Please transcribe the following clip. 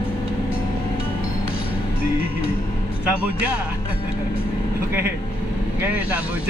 Di Samboja. Oke, Samboja.